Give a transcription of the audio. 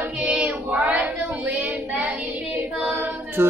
World with many people to.